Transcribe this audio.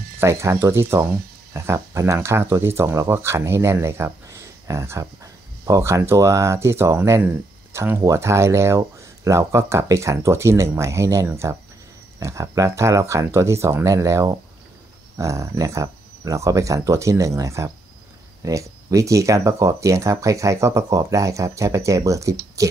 ใส่คานตัวที่2นะครับผนังข้างตัวที่2เราก็ขันให้แน่นเลยครับ ครับ พอขันตัวที่2แน่นทั้งหัวท้ายแล้ว เราก็กลับไปขันตัวที่1ใหม่ให้แน่นครับ นะครับ แล้วถ้าเราขันตัวที่2แน่นแล้ว เนี่ยครับเราก็ไปขันตัวที่1นะครับ วิธีการประกอบเตียงครับ ใครๆก็ประกอบได้ครับ ใช้ประแจเบอร์ 17